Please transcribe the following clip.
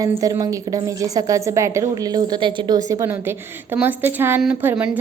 नंतर मग इकडं मी जे सकाळचं बॅटर उरलेलं होतं त्याचे डोसे बनवते. तर मस्त छान फर्मंट.